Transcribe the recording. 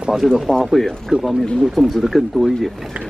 把这个花卉啊各方面能够种植的更多一点。